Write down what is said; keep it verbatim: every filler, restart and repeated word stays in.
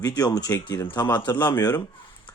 Video mu çektiydim tam hatırlamıyorum.